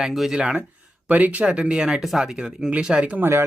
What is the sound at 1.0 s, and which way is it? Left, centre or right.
A man's voice, right.